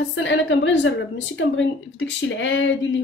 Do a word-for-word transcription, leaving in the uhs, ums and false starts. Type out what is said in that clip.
خاصة أنا كنبغي نجرب، ماشي كنبغي في داكشي العادي اللي.